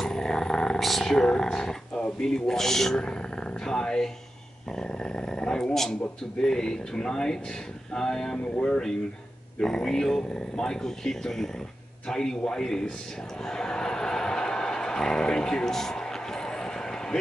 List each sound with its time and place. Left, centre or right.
0.0 s a sound: centre
0.7 s speech: centre
1.0 s speech: centre
3.0 s speech: centre
8.5 s speech: left
9.6 s speech: centre
13.4 s a sound: centre